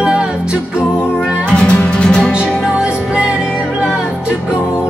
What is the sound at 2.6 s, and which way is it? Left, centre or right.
Music, centre.